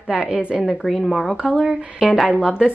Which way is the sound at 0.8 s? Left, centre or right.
Centre.